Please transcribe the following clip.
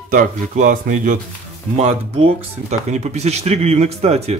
Также классно идет Madbox. Так, они по 54 гривны, кстати.